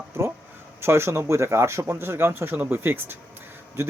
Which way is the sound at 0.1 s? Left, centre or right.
Right.